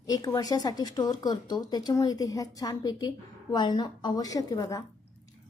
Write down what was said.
एक वर्षासाठी स्टोअर करतो, त्याच्यामुळे इथे ह्या छानपैकी वाळणं आवश्यक आहे बघा.